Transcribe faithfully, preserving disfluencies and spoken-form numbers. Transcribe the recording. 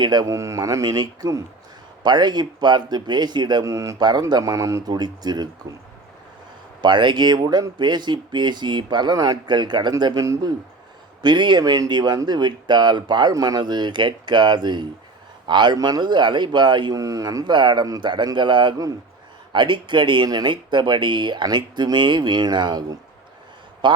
இடவும் மனமினிக்கும், பழகிப் பார்த்து பேசிடவும் பரந்த மனம் துடித்திருக்கும். பழகியவுடன் பேசி பேசி பல நாட்கள் கடந்த பின்பு பிரிய வேண்டி வந்து விட்டால் பாழ்மனது கேட்காது. ஆழ்மனது அலைபாயும், அன்றாடம் தடங்கலாகும். அடிக்கடி நினைத்தபடி அனைத்துமே வீணாகும்.